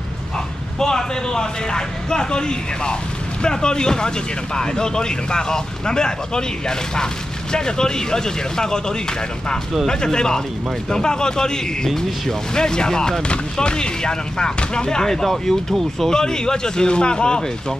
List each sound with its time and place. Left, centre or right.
0.7 s speech: centre
16.1 s speech: centre